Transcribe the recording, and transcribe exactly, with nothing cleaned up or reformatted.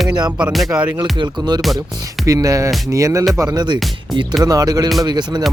ഞാൻ പറഞ്ഞ കാര്യങ്ങൾ കേൾക്കുന്നവർ പറയും, പിന്നെ നീ എന്നല്ലേ പറഞ്ഞത് ഇത്തരം നാടുകളിലുള്ള വികസനം.